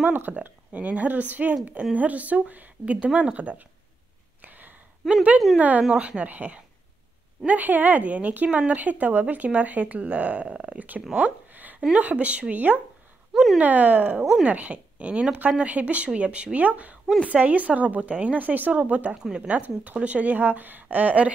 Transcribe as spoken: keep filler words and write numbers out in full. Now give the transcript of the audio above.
ما نقدر، يعني نهرس فيه، نهرسو قد ما نقدر. من بعد نروح نرحيه، نرحي عادي يعني كيما نرحي التوابل، كيما رحيت الكمون، نوح بشوية ون ونرحي، يعني نبقى نرحي بشوية بشوية ونسايس الروبو تاعي. هنا سايسو الروبو تاعكم البنات، ما تدخلوش عليها. آه.